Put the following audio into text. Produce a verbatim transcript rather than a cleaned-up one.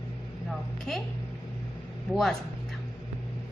이렇게 모아줍니다.